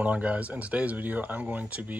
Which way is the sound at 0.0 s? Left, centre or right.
Right.